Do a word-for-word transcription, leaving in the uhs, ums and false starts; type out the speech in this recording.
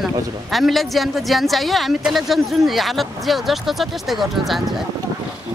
हामीलाई ज्यानको ज्यान चाहियो, हामी त्यसलाई जुन जुन हालत जस्तो छ त्यस्तै गर्न चाहन्छौँ।